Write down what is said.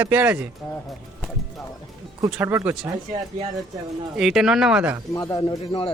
Pair আছে, খুব ছটফট করছে না? এইটা নর না মাদা? মাদা, নড়।